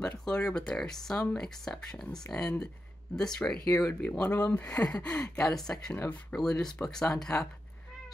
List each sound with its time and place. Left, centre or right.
0.0 s speech: centre
3.6 s speech: left
4.0 s speech: centre
4.3 s speech: left; by 7.4 s centre